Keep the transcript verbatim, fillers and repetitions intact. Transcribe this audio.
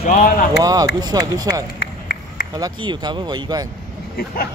Wow, good shot, good shot. Lucky you cover for Iguan.